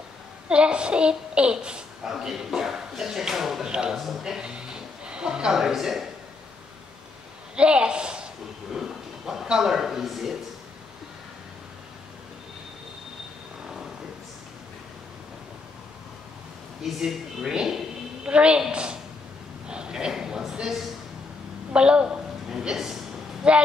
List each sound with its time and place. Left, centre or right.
0.5 s a child's voice: centre
7.5 s a woman's voice: right
8.7 s speech: centre
16.8 s speech: centre
18.2 s a woman's voice: right
19.7 s a sound: centre
21.7 s a woman's voice: centre